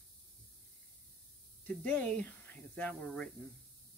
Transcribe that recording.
Today, if that were written,